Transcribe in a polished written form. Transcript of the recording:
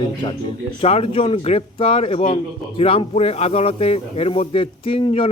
চারজন গ্রেপ্তার এবং শ্রীরামপুরের আদালতে এর মধ্যে তিনজন।